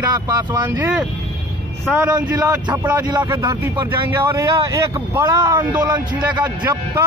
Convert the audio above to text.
चिराग पासवान जी सारण जिला, छपरा जिला के धरती पर जाएंगे और यह एक बड़ा आंदोलन छिड़ेगा। जब तक।